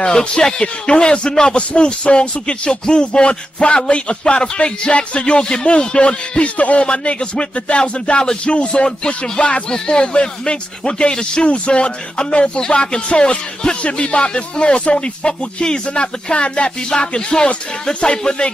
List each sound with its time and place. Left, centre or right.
0.0 s speech: left
6.9 s speech: left